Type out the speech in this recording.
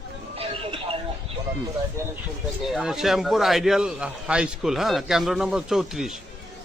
Shyampur ideal high school, হ্যাঁ, কেন্দ্র নম্বর 34।